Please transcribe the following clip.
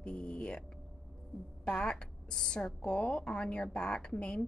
The back circle on your back main